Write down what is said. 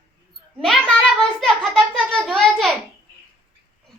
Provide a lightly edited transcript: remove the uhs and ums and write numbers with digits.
મેં મારા વંશને ખતમ થતો જોયો છે.